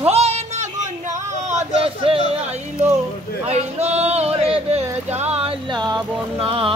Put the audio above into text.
হয় না গন্যা দেশে আইলো আইলো রে বেজালা বন্যা।